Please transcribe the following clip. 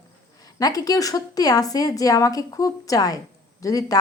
নাকি কেউ সত্যি আছে যে আমাকে খুব চায়? যদি।